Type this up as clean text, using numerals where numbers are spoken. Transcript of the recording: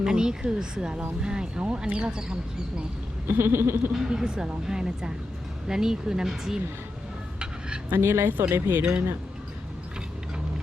อันนี้คือเสือร้องไห้ เอ้า อันนี้เราจะทำคลิปไหม นี่คือเสือร้องไห้นะจ๊ะ และนี่คือน้ำจิ้ม อันนี้ไลฟ์สดในเพจด้วยเนี่ย